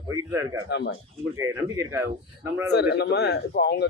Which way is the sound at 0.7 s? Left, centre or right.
Left.